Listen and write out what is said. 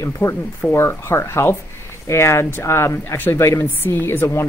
Important for heart health. And actually, vitamin C is a wonderful